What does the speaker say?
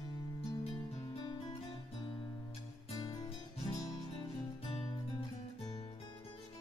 (no speech)